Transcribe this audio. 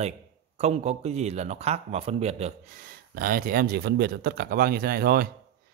Không có cái gì là nó khác và phân biệt được. Đấy, thì em chỉ phân biệt được tất cả các bác như thế này thôi.